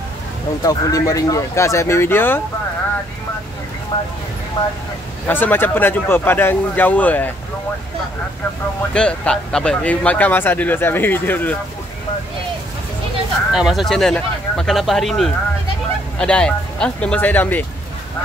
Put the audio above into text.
Yong taufu RM5. Kak, saya ambil video. Rasa macam pernah jumpa Padang Jawa eh. Ke? Tak, tak apa. Eh, makan masa dulu, saya ambil video dulu. Ah, masuk channel nak makan apa hari ni? Ada eh? Ah, member saya dah ambil.